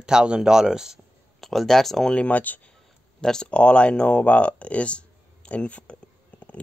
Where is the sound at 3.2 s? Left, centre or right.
Centre.